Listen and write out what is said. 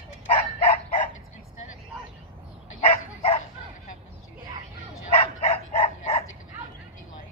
It's instead of, I used to use the, or have them do the gel that you had to stick them in the UV light.